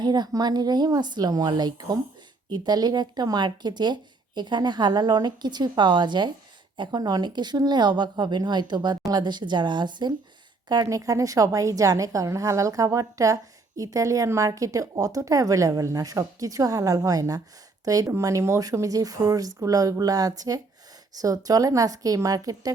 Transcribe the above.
রহমান রহিম, আসসালামু আলাইকুম। ইতালির একটা মার্কেটে এখানে হালাল অনেক কিছুই পাওয়া যায়। এখন অনেকে শুনলে অবাক হবেন হয়তো বা বাংলাদেশে যারা আছেন, কারণ এখানে সবাই জানে, কারণ হালাল খাবারটা ইতালিয়ান মার্কেটে অতটা অ্যাভেলেবেল না, সব কিছু হালাল হয় না। তো এই মানে মৌসুমি যে ফ্রুটসগুলো ওইগুলো আছে। সো চলেন আজকে এই মার্কেটটা।